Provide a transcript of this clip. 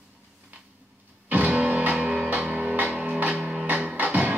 (no speech)